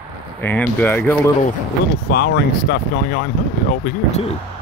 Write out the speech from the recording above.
And I got a little flowering stuff going on over here too.